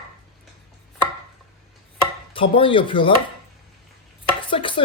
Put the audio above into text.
Taban yapıyorlar. Kısa kısa.